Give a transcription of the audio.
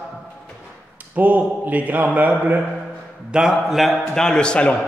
pour les grands meubles dans le salon.